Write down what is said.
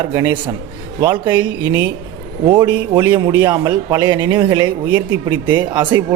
கணேசன். வாழ்க்கையில் இனி ஓடி ஒளிய முடியாமல் பழைய நினைவுகளை உயர்த்தி பிடித்து அசை.